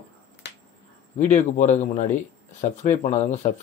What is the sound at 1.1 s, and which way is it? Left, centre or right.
A man's voice, left.